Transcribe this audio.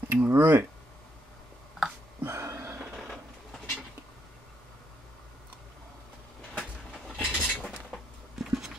All right.